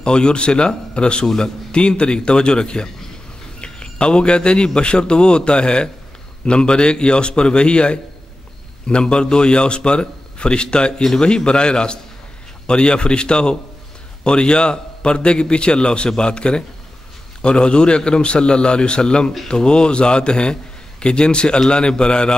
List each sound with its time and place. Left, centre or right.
0.0 s a man's voice: left